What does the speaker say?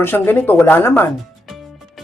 Siyang ganito, wala naman.